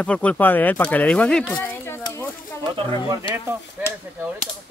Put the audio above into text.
Por culpa de él, ¿para qué le dijo así, pues? Otro recuerdito. Espérese que ahorita.